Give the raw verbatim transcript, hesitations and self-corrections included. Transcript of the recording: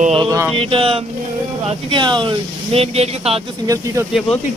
तो सीट आ चुके हैं और मेन गेट के साथ जो सिंगल सीट होती है वो सीट।